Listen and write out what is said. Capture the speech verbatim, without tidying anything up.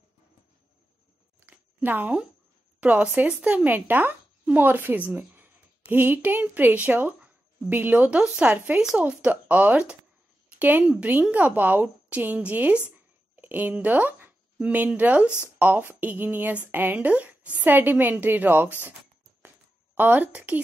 Now process the metamorphism. Heat and pressure below the surface of the earth can bring about changes in the minerals of igneous and sedimentary rocks. Earth की।